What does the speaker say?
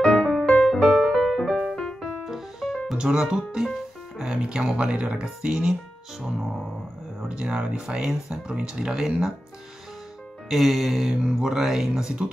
Buongiorno a tutti, mi chiamo Valerio Ragazzini, sono originario di Faenza, in provincia di Ravenna, e vorrei innanzitutto